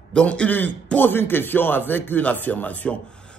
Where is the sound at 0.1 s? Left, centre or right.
Centre.